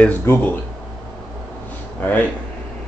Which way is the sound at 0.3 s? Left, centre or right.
Left.